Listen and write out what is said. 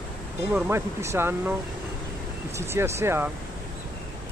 Come ormai tutti sanno, il CCSA